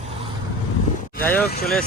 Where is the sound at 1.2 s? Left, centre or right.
Centre.